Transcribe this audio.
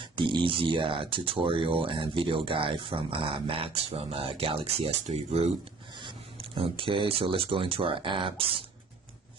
The easy tutorial and video guide from Max from Galaxy S3 Root. Okay, so let's go into our apps.